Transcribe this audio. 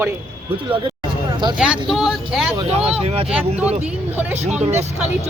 এত এত এত দিন ধরে সন্দেশখালি।